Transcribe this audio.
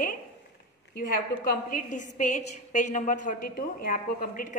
You have to complete this page, page number 32. ये आपको complete.